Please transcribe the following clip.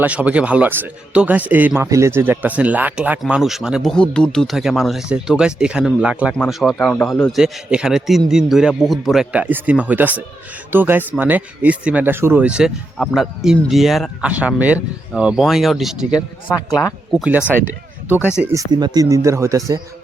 সবাইকে ভালো লাগছে। তো গাইস, এই মাহফিলে যে দেখতাছেন লাখ লাখ মানুষ, মানে বহুত দূর দূর থেকে মানুষ আসছে। তো গাইস, এখানে লাখ লাখ মানুষ হওয়ার কারণটা হলো যে এখানে 3 দিন ধরে বহুত বড় একটা ইজতিমা হইতাছে। তো গাইস, মানে ইজতিমাটা শুরু হয়েছে আপনার ইন্ডিয়ার আসামের বঙ্গাইগাঁও ডিস্ট্রিক্টের চাকলা কুকিলা সাইডে। তো গাইস, ইজতিমা 3 দিন ধরে হইতাছে।